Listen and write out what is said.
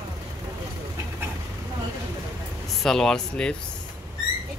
Salwar sleeves.